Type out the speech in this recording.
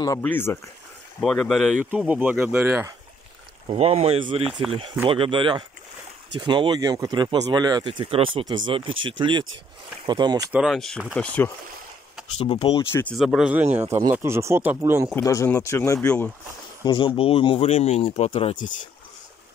Близок. Благодаря Ютубу, благодаря вам, мои зрители, благодаря технологиям, которые позволяют эти красоты запечатлеть. Потому что раньше это все, чтобы получить изображение там на ту же фотопленку, даже на черно-белую, нужно было уйму времени потратить.